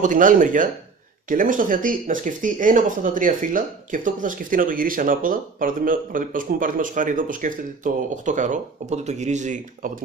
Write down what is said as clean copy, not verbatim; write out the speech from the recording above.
Από την άλλη μεριά και λέμε στο θεατή να σκεφτεί ένα από αυτά τα τρία φύλλα και αυτό που θα σκεφτεί να το γυρίσει ανάποδα. Ας πούμε, παραδείγματος χάρη εδώ που σκέφτεται το 8 καρό, οπότε το γυρίζει από την